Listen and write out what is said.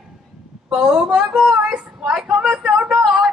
Follow my voice. Why comest thou not?